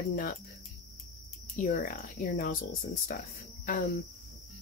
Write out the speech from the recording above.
Up your nozzles and stuff.